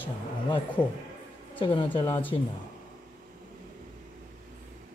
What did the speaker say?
往外扩，这个呢再拉进来。